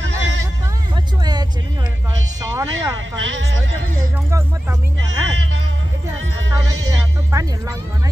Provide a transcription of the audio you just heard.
Có chú em chỉ mình có sọ này à, còn sọ cho cái gì trong cái mất tàu mình nhỏ nè. Cái gì tao đây thì tao bán nhiều lâu rồi.